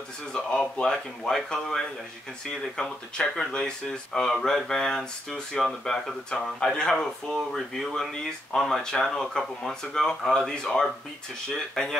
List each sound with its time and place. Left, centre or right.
0.3 s speech: centre